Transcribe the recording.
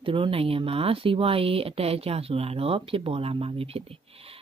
သူတို့နိုင်ငံမှာစီးပွားရေးအတက်အကျဆိုတာတော့ဖြစ်ပေါ်လာမှာပဲဖြစ်တယ်။